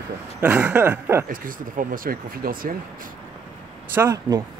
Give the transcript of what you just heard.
Est-ce que cette information est confidentielle? Ça? Non.